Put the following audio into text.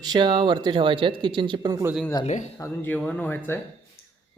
वरती ठेवायचे आहेत. किचनची पण क्लोजिंग झाले, अजून जेवण व्हायचं आहे.